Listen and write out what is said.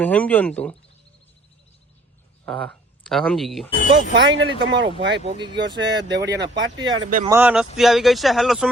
સમજો ને તું? હા, સમજી ગયો. તો ફાઇનલી તમારો ભાઈ પોગી ગયો છે દેવળિયાના પાટિયા અને બે મહાન હસ્તી આવી ગઈ છે. હેલો.